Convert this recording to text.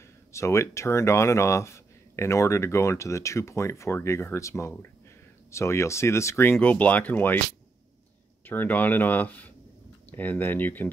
So it turned on and off in order to go into the 2.4 gigahertz mode. So you'll see the screen go black and white, turned on and off, and then you can